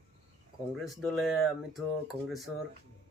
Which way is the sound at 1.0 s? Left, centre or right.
Centre.